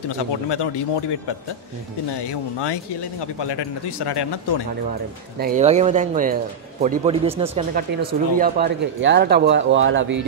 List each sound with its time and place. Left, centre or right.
0.1 s a man's voice: left
2.2 s a man's voice: left
5.4 s speech: centre